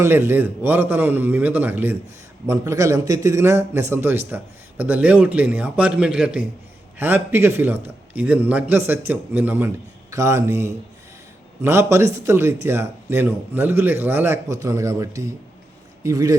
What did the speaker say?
లేదు లేదు, ఓరతనం మీ మీద నాకు లేదు. మన పిల్లకాయలు ఎంత ఎత్తి ఎదిగినా నేను సంతోషిస్తా. పెద్ద లేఅవుట్ లేని అపార్ట్మెంట్ కట్టి హ్యాపీగా ఫీల్ అవుతా. ఇది నగ్న సత్యం, మీరు నమ్మండి. కానీ నా పరిస్థితుల రీత్యా నేను నలుగురులోకి రాలేకపోతున్నాను కాబట్టి ఈ వీడియో.